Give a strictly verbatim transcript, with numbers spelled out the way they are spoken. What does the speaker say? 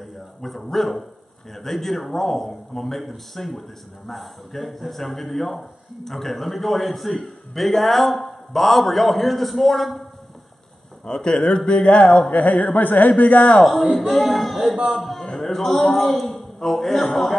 Uh, with a riddle, and if they get it wrong, I'm gonna make them sing with this in their mouth, okay? Does that sound good to y'all? Okay, let me go ahead and see. Big Al, Bob, are y'all here this morning? Okay, there's Big Al. Hey, everybody say, hey, Big Al. Hey, Big Al. Hey, Bob. And there's old Bob. Eddie. Oh, Eddie. Okay.